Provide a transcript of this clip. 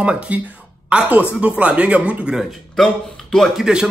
Que a torcida do Flamengo é muito grande. Então, tô aqui deixando